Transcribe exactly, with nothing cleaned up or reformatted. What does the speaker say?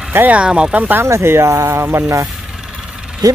Cái một tám tám này thì mình hiếm.